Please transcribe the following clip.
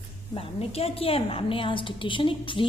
Ma'am ने क्या किया है? मैम ने आज डिक्टेशन एक ट्री।